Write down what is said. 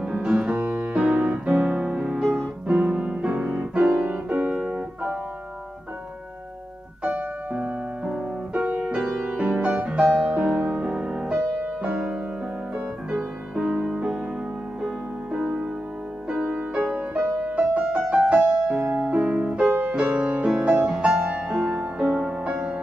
(no speech)